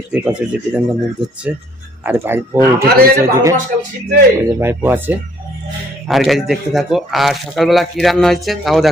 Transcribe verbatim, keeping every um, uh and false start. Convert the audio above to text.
দেখতেই পাচ্ছ যে বিধানদা মুখ ধুচ্ছে, আর ভাইপো উঠে পড়েছে ওইদিকে, ওই যে ভাইপো আছে। আর গাইজ দেখতে থাকো, আর সকালবেলা কি রান্না হয়েছে তাও।